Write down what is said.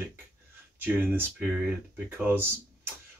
During this period, because